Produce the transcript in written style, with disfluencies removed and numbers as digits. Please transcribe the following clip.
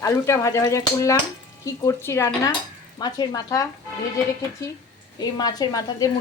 আলুটা ভাজা ভাজা করলাম। কি করছি রান্না? মাছের মাথা ভেজে রেখেছি। এই মাছের মাথা দিয়ে।